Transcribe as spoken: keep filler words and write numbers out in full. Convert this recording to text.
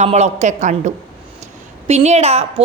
നമ്മളൊക്കെ കണ്ടു. പിന്നീട്.